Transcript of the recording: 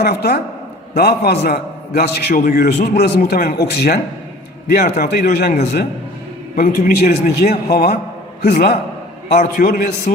Tarafta daha fazla gaz çıkışı olduğunu görüyorsunuz. Burası muhtemelen oksijen. Diğer tarafta hidrojen gazı. Bakın tüpün içerisindeki hava hızla artıyor ve sıvı.